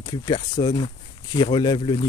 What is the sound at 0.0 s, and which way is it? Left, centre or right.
Speech, centre.